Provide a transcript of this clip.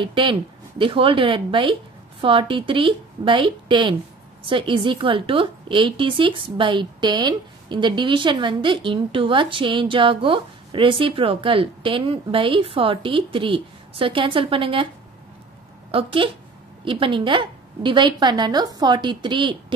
10 the whole divided by 43 by 10. So is equal to 86 by 10. இந்த division வந்து இன்டூவா change ஆகும், reciprocal 10 by 43. So cancel பண்ணுங்க. Okay, இப்போ நீங்க டிவைட் பண்ணணும் 43.